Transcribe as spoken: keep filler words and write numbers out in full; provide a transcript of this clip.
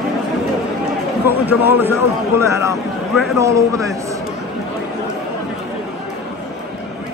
Fucking Jamal is little bullet header written all over this.